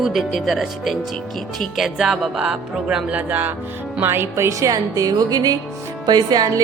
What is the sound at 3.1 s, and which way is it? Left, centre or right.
Music, right.